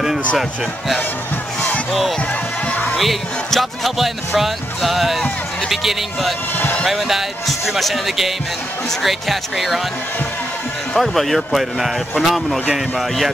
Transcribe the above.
Interception. Yeah. Well, we dropped a couple in the front in the beginning, but right when that pretty much ended the game, and it was a great catch, great run. Talk about your play tonight. A phenomenal game. You had